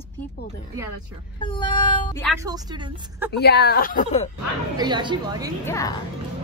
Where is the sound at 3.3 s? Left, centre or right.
Left.